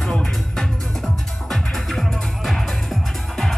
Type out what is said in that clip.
Soldiers.